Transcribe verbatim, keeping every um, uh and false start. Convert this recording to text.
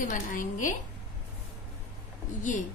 बनाएंगे ये।